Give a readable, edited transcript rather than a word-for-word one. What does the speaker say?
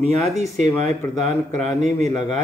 बुनियादी सेवाएं प्रदान कराने में लगा।